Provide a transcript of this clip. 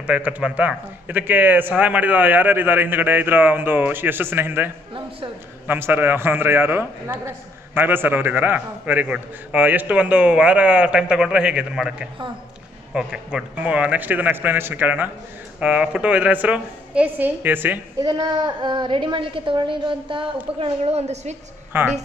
ರೂಪಾಯಿ ಖರ್ಚು ಬಂತಾ? ಇದಕ್ಕೆ ಸಹಾಯ ಮಾಡಿದ ಯಾರ್ಯಾರು ಇದ್ದಾರೆ ಹಿಂದ್ಗಡೆ, ಇದರ ಒಂದು ಯಶಸ್ಸಿನ ಹಿಂದೆ? ನಮ್ಮ ಸರ್. ನಮ್ಮ ಸರ್ ಅಂದರೆ ಯಾರು? ನಾಗರಾಜ್ ಸರ್ ಅವರಿದ್ದಾರಾ? Very good. ಎಷ್ಟು ಒಂದು ವಾರ ಟೈಮ್ ತಗೊಂಡ್ರೆ ಹೇಗೆ ಇದನ್ನ ಮಾಡೋಕ್ಕೆ? Okay, good. Next ಇದನ್ನ ಎಕ್ಸ್ಪ್ಲನೇಷನ್ ಕೇಳೋಣ. ಫೋಟೋ, ಇದ್ರ ಹೆಸರು? AC. AC. ಇದನ್ನ ರೆಡಿ ಮಾಡಲಿಕ್ಕೆ ತಗೊಂಡಿರುವಂಥ ಉಪಕರಣಗಳು ಒಂದು ಸ್ವಿಚ್.